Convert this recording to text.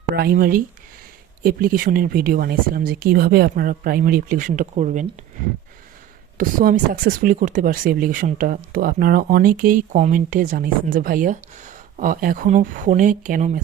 Primary অ্যাপ্লিকেশনের video বানিয়েছিলাম যে কিভাবে আপনারা প্রাইমারি অ্যাপ্লিকেশনটা করবেন। তো আমি সাকসেসফুলি করতে পারছি অ্যাপ্লিকেশনটা। তো আপনারা অনেকেই কমেন্টে জানিয়েছেন যে ভাইয়া এখনও ফোনে কেন